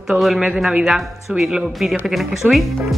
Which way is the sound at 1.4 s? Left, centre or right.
Centre.